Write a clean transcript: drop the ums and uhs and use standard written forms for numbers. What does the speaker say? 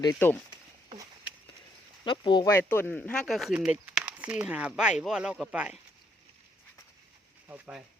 ได้ต้ม แล้วปลูกไว้ต้นห้าก็ขึ้นได้สี่หาใบบ่เราก็ไป เอาไป